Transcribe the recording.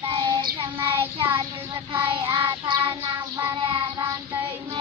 Te same jantu sukhī attānaṃ pariharantu.